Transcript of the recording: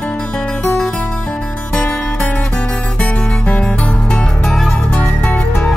(no speech)